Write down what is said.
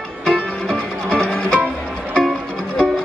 (no speech)